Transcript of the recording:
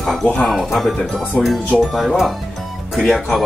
ご飯を食べてるとかそういう状態はクリアカバー。